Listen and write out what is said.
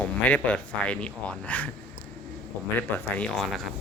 ผมไม่ได้เปิดไฟนีออนนะ ผมไม่ได้เปิดไฟนีออนนะครับ